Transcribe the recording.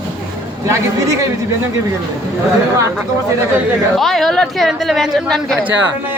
তুই আগে বিড়ি খাইবি, তুই ব্যঞ্জন খাবি কেন? ওই হলুদ খেয়ে তাহলে ব্যঞ্জন গান। আচ্ছা।